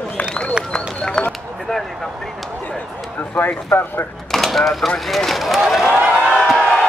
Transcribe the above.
Финальные там 3 минуты за своих старших друзей.